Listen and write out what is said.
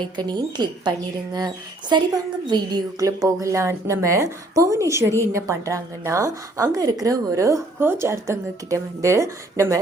ஐக்கனையும் கிளிக் பண்ணிடுங்க. சரி வாங்க வீடியோக்குள்ளே போகலாம். நம்ம புவனேஸ்வரி என்ன பண்ணுறாங்கன்னா, அங்கே இருக்கிற ஒரு கோச் அர்த்தங்க கிட்ட வந்து நம்ம